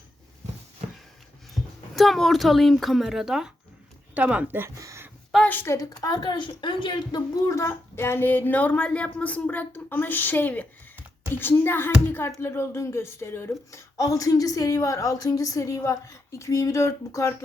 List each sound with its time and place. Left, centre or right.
2.0 s speech: centre
4.1 s speech: centre
4.8 s a sound: right
5.6 s a woman's voice: left
7.4 s speech: left
13.5 s a woman's voice: left